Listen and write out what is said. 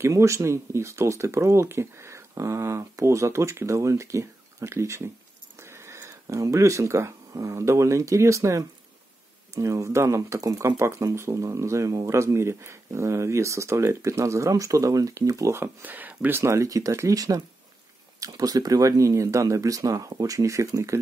Мощный, из толстой проволоки, по заточке довольно-таки отличный. Блесенка довольно интересная. В данном таком компактном, условно назовем его, размере вес составляет 15 грамм, что довольно-таки неплохо. Блесна летит отлично. После приводнения данная блесна очень эффектно.